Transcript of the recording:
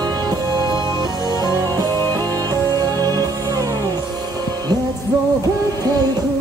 夏を奪ってゆく。